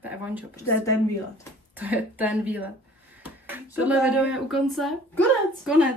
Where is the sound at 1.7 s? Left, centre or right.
Centre.